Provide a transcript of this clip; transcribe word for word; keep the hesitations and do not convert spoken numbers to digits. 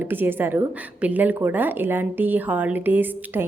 చేశారు. పిల్లలు కూడా ఇలాంటి హాలిడేస్ టైం.